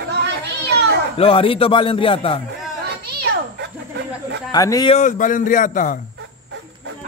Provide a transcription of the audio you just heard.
Los aritos valen riata. Anillos valen riata.